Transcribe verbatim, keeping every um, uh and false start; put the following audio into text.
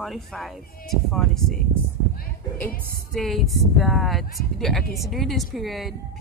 forty-five to forty-six. It states that, okay, so during this period,